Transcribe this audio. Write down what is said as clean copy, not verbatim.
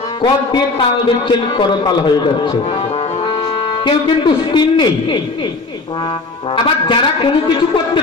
কর দিয়ে তাল দিচ্ছেন, করতাল হয়ে যাচ্ছে। কেউ কিন্তু স্থির নেই। আবার যারা কোনো কিছু করতে